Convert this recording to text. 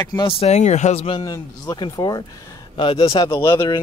Mustang your husband is looking for. It does have the leather.